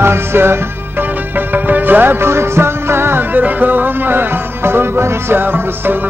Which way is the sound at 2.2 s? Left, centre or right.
Right.